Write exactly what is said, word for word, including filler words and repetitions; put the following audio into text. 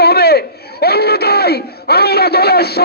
হবে, অন্যথায় আমরা দলের।